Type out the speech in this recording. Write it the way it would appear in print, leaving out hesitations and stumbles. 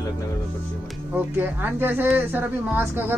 तिलक नगर में पड़ती है हमारी। ओके, एंड जैसे सर अभी मास्क अगर